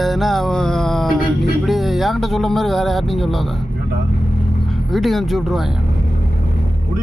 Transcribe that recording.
ஏன்னா நீ இப்படி என்கிட்ட சொல்ல மாதிரி வேறு யார்ட்டையும் சொல்லாத. ஏன்டா? வீட்டுக்கு அனுப்பிச்சி விட்ருவாங்க.